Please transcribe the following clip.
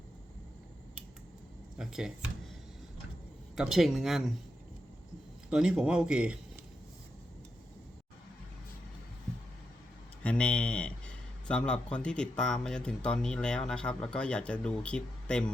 โอเค กับเชงหนึ่งอัน ตัวนี้ผมว่าโอเค แน่ สำหรับคนที่ติดตามมาจนถึงตอนนี้แล้วนะครับ แล้วก็อยากจะดูคลิปเต็ม